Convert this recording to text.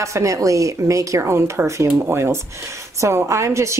Definitely make your own perfume oils. So I'm just